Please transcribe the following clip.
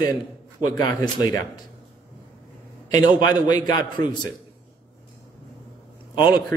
Than what God has laid out. And oh, by the way, God proves it. All of